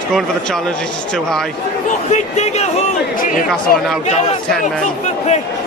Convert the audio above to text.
Going for the challenge, it's just too high. Newcastle are now down to 10 men.